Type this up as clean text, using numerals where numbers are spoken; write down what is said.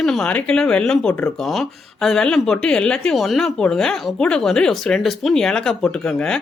நம்ம 1/2 கிலோ வெல்லம் போட்டிருக்கோம். அது வெல்லம் போட்டு எல்லாத்தையும் ஒன்றா போடுங்க. கூட வந்து 2 ஸ்பூன் ஏலக்காய் போட்டுக்கோங்க.